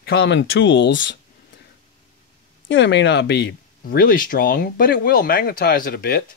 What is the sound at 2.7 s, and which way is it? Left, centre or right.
Speech, left.